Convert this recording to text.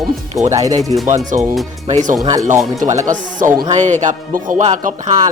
มโกไดได้ถือบอลส่งไม่ส่งฮะหลอกในจังหวะแล้วก็ส่งให้กับบุคว่าก๊อปท่า